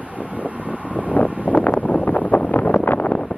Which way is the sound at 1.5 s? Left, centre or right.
Left.